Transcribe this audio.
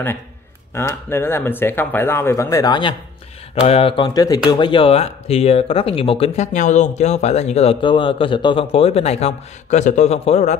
Này. Đó, nên là mình sẽ không phải lo về vấn đề đó nha. Rồi còn trên thị trường bây giờ á, thì có rất là nhiều màu kính khác nhau luôn, chứ không phải là những cái loại cơ sở tôi phân phối bên này không. Cơ sở tôi phân phối đâu đó.